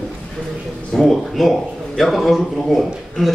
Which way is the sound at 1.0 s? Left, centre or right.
Centre.